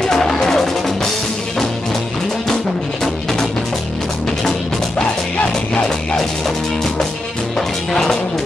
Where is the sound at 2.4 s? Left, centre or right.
Centre.